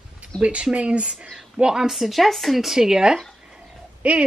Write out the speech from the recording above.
Which means what I'm suggesting to you is